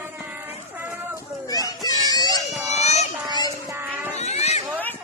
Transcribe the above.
ข้าวเปลือก ร้อยใบลาน